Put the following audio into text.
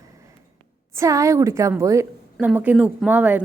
ചായ കുടിക്കാൻ പോയി. നമുക്കിന്ന് ഉപ്മാവായിരുന്നു.